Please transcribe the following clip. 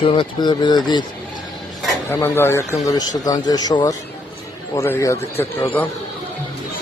Kilometre bile değil. Hemen daha yakında bir şırdancı Eşo var. Oraya geldik tekrardan.